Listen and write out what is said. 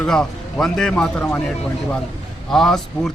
వందే మాతరం అనేటువంటి వాళ్ళు. ఆ స్ఫూర్తి.